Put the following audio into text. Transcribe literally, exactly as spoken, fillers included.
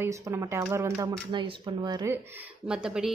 Use பண்ண மாட்டேன். அவர் வந்தால் மட்டும்தான் யூஸ் பண்ணுவார். மற்றபடி.